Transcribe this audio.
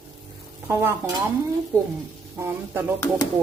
เพราะว่าหอมกลุ่มหอมตลบอบอ